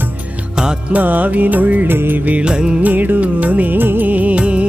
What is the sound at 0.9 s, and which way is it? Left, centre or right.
Music, right.